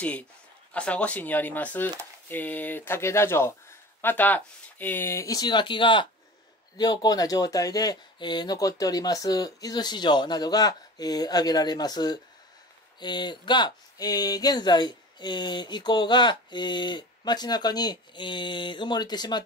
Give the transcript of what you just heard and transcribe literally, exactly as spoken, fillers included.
朝来市にあります、えー、竹田城、また、えー、石垣が良好な状態で、えー、残っております出石城などが、えー、挙げられます。えー、が、えー、現在、えー、遺構が、えー、街中に、えー、埋もれてしまっ